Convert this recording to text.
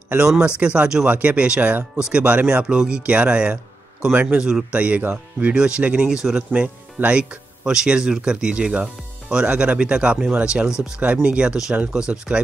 Elon Musk के साथ जो वाक़या पेश आया उसके बारे में आप लोगों की क्या राय है, कमेंट में ज़रूर बताइएगा। वीडियो अच्छी लगने की सूरत में लाइक और शेयर ज़रूर कर दीजिएगा और अगर अभी तक आपने हमारा चैनल सब्सक्राइब नहीं किया तो चैनल को सब्सक्राइब।